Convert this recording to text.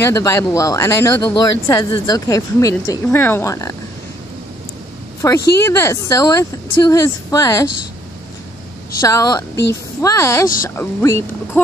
Know the Bible well, and I know the Lord says it's okay for me to take marijuana. For he that soweth to his flesh shall the flesh reap.